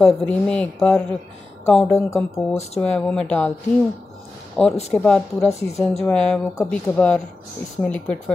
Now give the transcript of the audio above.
फरवरी में एक बार cow dung compost जो है वो मैं डालती हूँ और उसके बाद पूरा सीज़न जो है वो कभी कभार इसमें लिक्विड।